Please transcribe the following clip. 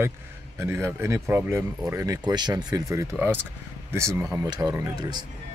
And if you have any problem or any question, feel free to ask. This is Muhammad Haroun Idris.